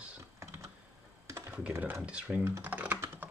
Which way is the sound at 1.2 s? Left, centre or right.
Right.